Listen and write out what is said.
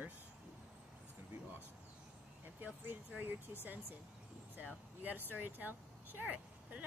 It's going to be awesome. And feel free to throw your 2 cents in. So, you got a story to tell? Share it. Put it